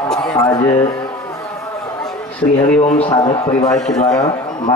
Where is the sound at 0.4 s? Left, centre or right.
Centre.